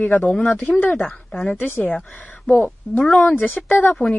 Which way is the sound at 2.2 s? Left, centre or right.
Left.